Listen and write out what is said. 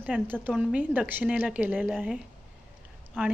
त्यांचं तोंड मी दक्षिणेला केलेलं आहे. आणि.